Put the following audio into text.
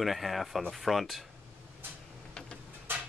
2.5 on the front.